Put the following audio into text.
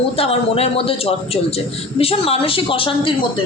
মুহূর্তে আমার মনের মধ্যে ঝড় চলছে, ভীষণ মানসিক অশান্তির মধ্যে।